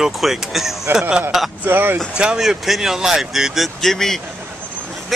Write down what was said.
Real quick. So, tell me your opinion on life, dude. Give me.